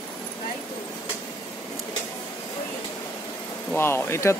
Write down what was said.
Wow, এটা।